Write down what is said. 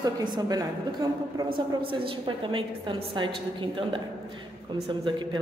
Estou aqui em São Bernardo do Campo para mostrar para vocês este apartamento que está no site do QuintoAndar. Começamos aqui pela